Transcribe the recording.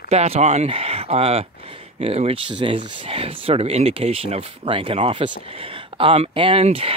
Baton, which is sort of indication of rank in office, and